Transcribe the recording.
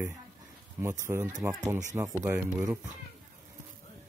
МТФ Ынтымак конушуна, кудайым буйруп.